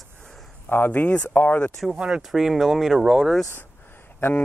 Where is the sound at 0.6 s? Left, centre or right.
Left.